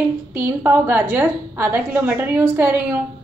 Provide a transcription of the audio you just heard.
3 पाव गाजर, आधा किलो मटर यूज़ कर रही हूँ।